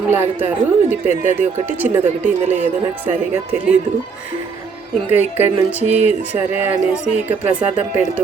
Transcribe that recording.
లాగుతారు. ఇది పెద్దది ఒకటి, చిన్నది ఒకటి. ఇందులో ఏదో నాకు సరిగా తెలీదు. ఇంకా ఇక్కడ నుంచి సరే అనేసి ఇక ప్రసాదం పెడుతూ.